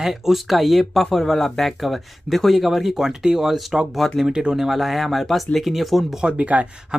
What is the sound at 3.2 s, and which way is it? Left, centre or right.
Speech, centre.